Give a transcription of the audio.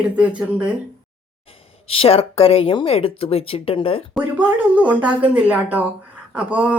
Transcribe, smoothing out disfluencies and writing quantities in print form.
എടുത്തു വെച്ചിട്ടുണ്ട്. ശർക്കരയും എടുത്തു വെച്ചിട്ടുണ്ട്. ഒരുപാടൊന്നും ഉണ്ടാക്കുന്നില്ല കേട്ടോ. അപ്പോൾ.